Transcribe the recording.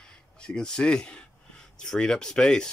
As you can see, it's freed up space.